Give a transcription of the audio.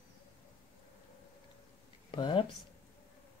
Папс.